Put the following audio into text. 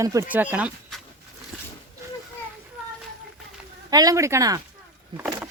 ഒന്ന് പിടിച്ചു വെക്കണം. വെള്ളം കുടിക്കണോ?